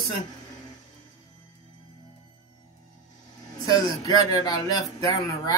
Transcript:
To the girl that I left down the